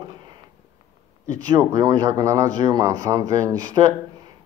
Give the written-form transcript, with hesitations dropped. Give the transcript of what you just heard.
1億470万3000円にして、